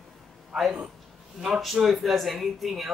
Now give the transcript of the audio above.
I'm not sure if there's anything else.